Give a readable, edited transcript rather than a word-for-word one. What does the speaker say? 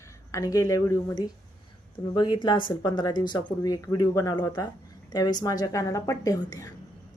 आणि गेल्या व्हिडिओमध्ये तुम्ही बघितलं असेल, 15 दिवसापूर्वी एक व्हिडिओ बनवला होता, त्यावेळेस माझ्या कानाला पट्ट्या होत्या.